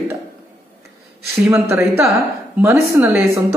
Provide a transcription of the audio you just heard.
ಶ್ರೀಮಂತ ರೈತ ಮನಸ್ಸಿನಲ್ಲೇ ಸಂತೋಷ.